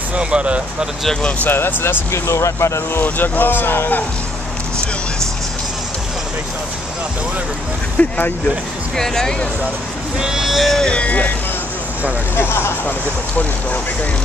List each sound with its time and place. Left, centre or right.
0.1 s speech: centre
1.5 s speech: left
2.1 s speech: left
3.0 s speech: left
8.0 s speech: left
8.9 s speech: centre
10.2 s speech: centre
10.8 s speech: centre
12.4 s speech: left